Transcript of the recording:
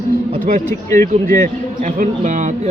অথবা ঠিক এরকম যে এখন।